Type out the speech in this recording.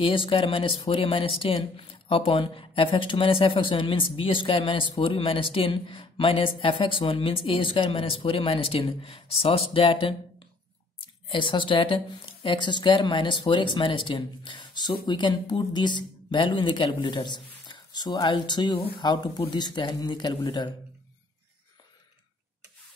A square minus 4a minus 10 upon fx2 minus fx1 means b square minus 4b minus 10 minus fx1 means a square minus 4a minus 10, such that x square minus 4x minus 10. So we can put this value in the calculators. So I will show you how to put this in the calculator.